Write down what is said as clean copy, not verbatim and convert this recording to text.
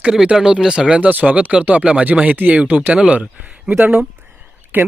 नमस्कार मित्रांनो, तुमच्या सगळ्यांचं स्वागत करतो आपल्या माझी माहिती या यूट्यूब चॅनलवर. मित्रांनो, केंद्र.